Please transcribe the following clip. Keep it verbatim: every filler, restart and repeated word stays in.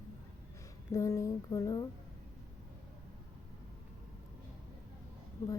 ধ্বনিগুলো।